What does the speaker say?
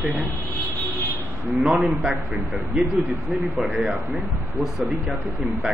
हैं। Non impact printer, ये जो जितने भी पढ़े आपने वो सभी क्या थे, इम्पैक्ट।